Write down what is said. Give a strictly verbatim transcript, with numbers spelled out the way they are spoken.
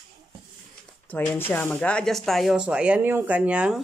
So, ayan siya. Mag-a-adjust tayo. So, ayan yung kanyang